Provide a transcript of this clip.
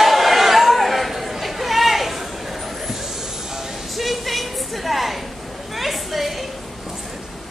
Okay. Two things today. Firstly,